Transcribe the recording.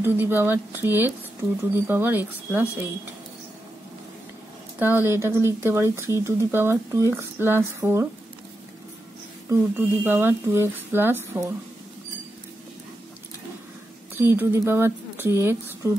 To the power 3x, 2 to the power x plus 8। তাহলে এটাকে লিখতে পারি 3 to the power 2x plus 4, 2 to the power 2x plus 4, 3 to the power 3x, 2।